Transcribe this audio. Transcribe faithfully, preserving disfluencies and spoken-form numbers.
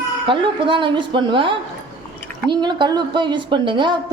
கல் உப்பு தான் நான் யூஸ் பண்ணுவேன். நீங்களும் கல் உப்பை யூஸ் பண்ணுங்கள்.